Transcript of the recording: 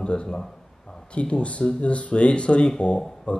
者什么啊？剃度师，就是随舍利弗而。